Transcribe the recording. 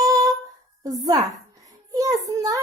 Я знаю.